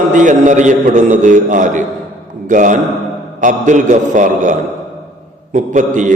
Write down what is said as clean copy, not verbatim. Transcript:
ഗാന്ധി എന്നറിയപ്പെടുന്നത് ആര്? ഖാൻ അബ്ദുൽ ഗഫാർ ഖാൻ. 37.